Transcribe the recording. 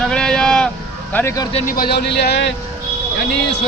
सगळ्या या कार्यकर्त्यांनी बजावलेली आहे. यांनी.